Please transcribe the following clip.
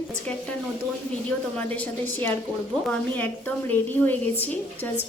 আজকে একটা নতুন ভিডিও তোমাদের সাথে শেয়ার করব। আমি একদম রেডি হয়ে গেছি, জাস্ট।